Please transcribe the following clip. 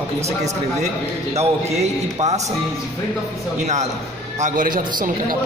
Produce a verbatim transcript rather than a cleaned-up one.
O que você quer escrever, dá ok e passa e nada. Agora já tá funcionando.